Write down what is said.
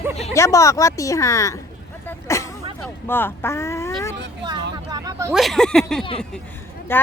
อย่าบอกว่าตี 5บ่ป้าด อุ้ย จ้า